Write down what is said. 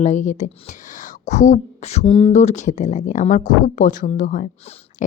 লাগে খেতে, খুব সুন্দর খেতে লাগে, আমার খুব পছন্দ হয়।